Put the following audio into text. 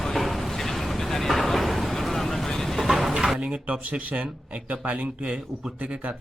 হয় সেটা সম্পর্কে জানিয়ে দেবো। চলুন আমরা ড্রয়িংয়ে। পাইলিংয়ের টপ সেকশন একটা পাইলিংকে উপর থেকে।